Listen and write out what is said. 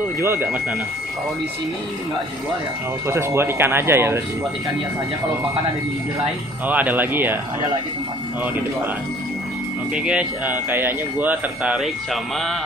Jual gak Mas Nanang? Kalau di sini nggak jual ya. Oh, khusus buat ikan aja ya berarti? Buat ikan hias aja. Kalau makan ada di gerai. Oh, ada lagi ya? Ada lagi tempat. Oh, di depan. Oke guys, kayaknya gue tertarik sama